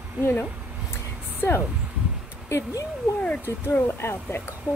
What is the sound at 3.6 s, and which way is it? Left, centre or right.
Speech, left.